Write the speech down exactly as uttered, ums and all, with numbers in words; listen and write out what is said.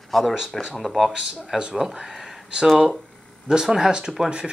Other specs on the box as well. So this one has two point five.